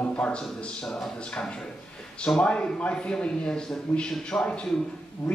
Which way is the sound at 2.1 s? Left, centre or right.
Centre.